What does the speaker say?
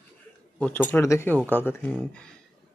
वो चॉकलेट देखे, वो का कहते हैं।